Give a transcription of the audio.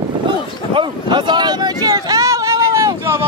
Oh, Okay, Oliver, cheers. Oh, oh, oh, oh.